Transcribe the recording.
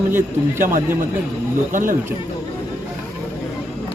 म्हणजे तुमच्या माध्यमातून लोकांना विचारतो.